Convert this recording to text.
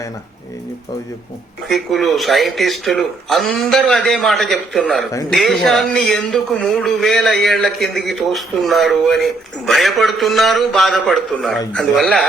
ఆయన ఏం చెప్తావు చెప్పు. సాహిత్యకులు, సైంటిస్టులు అందరూ అదే మాట చెప్తున్నారు. దేశాన్ని ఎందుకు 3000 ఏళ్ల కిందికి తోస్తున్నారు అని భయపడుతున్నారు, బాధపడుతున్నారు. అందువల్ల